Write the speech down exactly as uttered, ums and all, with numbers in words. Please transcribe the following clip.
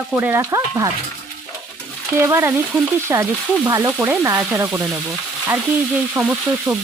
করে রাখা ভাত। তো এবার আমি খুন্তির সাহায্যে খুব ভালো করে নাড়াচাড়া করে নেব আর কি, যেই সমস্ত সবজি।